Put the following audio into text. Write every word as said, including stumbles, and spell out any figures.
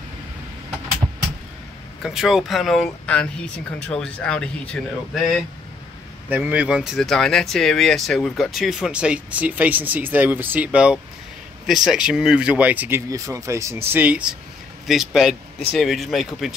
Control panel and heating controls is Audi heating up there. Then we move on to the dinette area. So we've got two front seat facing seats there with a seat belt. This section moves away to give you your front facing seats. This bed, this area does make up into